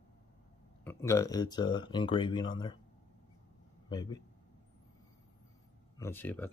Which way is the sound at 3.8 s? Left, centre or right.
Centre.